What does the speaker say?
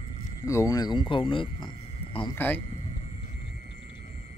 Ruộng này cũng khô nước mà không thấy.